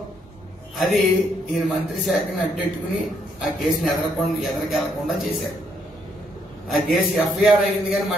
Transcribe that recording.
అది ఈయన మంత్రి శాఖను అడ్డెట్టుకుని ఆ కేసుని ఎదరికెళ్లకుండా చేశారు. ఆ కేసు ఎఫ్ఐఆర్ అయింది కానీ.